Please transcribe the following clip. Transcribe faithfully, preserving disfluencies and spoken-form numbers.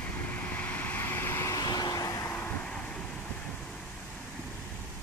(no speech)